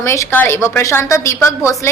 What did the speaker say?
रमेश काळे व प्रशांत दीपक भोसले.